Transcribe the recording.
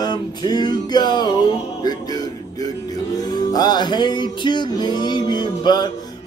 To go. Do, do, do, do. I hate to leave you, but